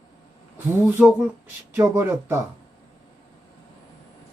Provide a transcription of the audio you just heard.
구속을 시켜버렸다.